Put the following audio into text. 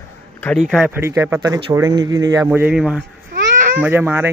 खड़ी खाए फड़ी खाए, पता नहीं छोड़ेंगे कि नहीं यार, मुझे भी मुझे मारेंगे।